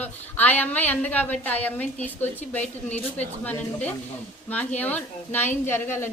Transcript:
ఆ అమ్మాయి అంది కాబట్టి ఆ అమ్మాయిని తీసుకొచ్చి బయట నిరూపించమనంటే మాకేమో న్యాయం జరగాలని.